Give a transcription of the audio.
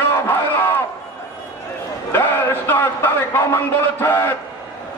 ভাইরা, দেশ নায়ক তারেক রহমান বলেছে।